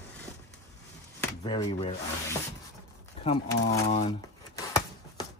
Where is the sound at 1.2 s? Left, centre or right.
Centre.